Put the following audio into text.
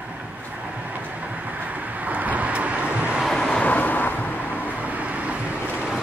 (no speech)